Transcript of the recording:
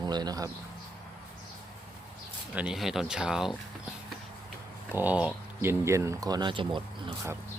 เลยนะครับ อันนี้ให้ตอนเช้า ก็เย็นๆก็น่าจะหมดนะครับ